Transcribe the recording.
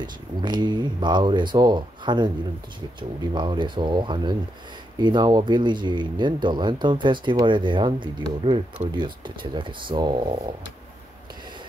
우리 마을에서 하는 이런 뜻이겠죠. 우리 마을에서 하는 in our village에 있는 The Lantern Festival에 대한 비디오를 produced, 제작했어.